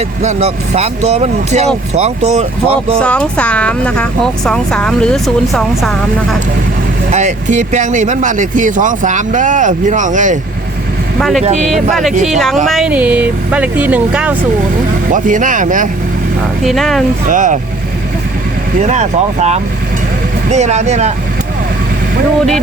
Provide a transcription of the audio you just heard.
นั่นดอกสามตัวมันเสี่ยงสองตัวสองตัว 623นะคะ623หรือ023นะคะ ไอ้ที่แปลงนี่มันบ้านเลขที่23เด้อพี่น้องเอ้ย บ้านเลขที่หลังไม้นี่บ้านเลขที่190 บ่ทีหน้าไหม ที่นั่น เออทีหน้า23นี่ละนี่ละ ดูดี